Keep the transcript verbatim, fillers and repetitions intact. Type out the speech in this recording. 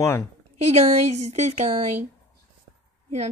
One. Hey guys, it's this guy. He's on.